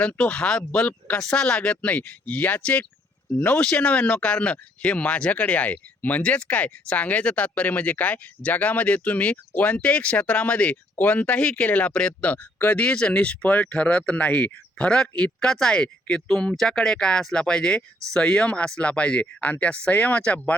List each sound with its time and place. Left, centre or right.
0.0 s speech: left
0.9 s speech: left
1.2 s speech: centre
12.2 s speech: left